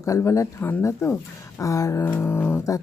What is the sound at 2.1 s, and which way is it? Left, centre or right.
Music, left.